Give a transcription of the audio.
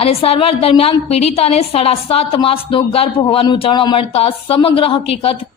અને સારવાર દરમિયાન પીડિતાને 7.5 માસનો ગર્ભ હોવાનું જાણવા મળતા સમગ્ર હકીકત.